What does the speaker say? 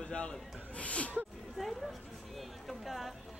材料とか。